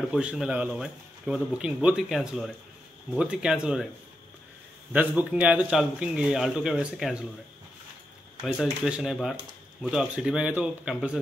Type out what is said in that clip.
Position में लगा लो मैं, क्यों तो बुकिंग बहुत ही कैंसिल हो रहे हैं, बहुत ही कैंसिल हो रहे हैं। 10 बुकिंग आए तो 4 बुकिंग ये आल्टो के वजह से कैंसिल हो रहे हैं। वैसा सिचुएशन है बाहर। वो तो आप सिटी में गए तो कंपलसरी।